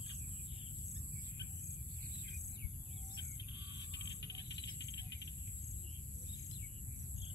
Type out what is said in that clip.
(no speech)